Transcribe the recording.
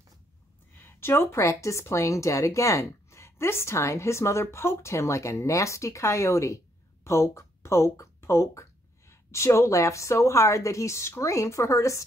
Joe practiced playing dead again. This time, his mother poked him like a nasty coyote. Poke, poke, poke. Joe laughed so hard that he screamed for her to